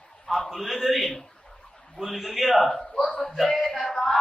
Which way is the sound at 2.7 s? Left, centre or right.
Centre.